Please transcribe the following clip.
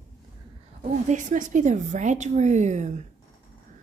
Oh, this must be the red room.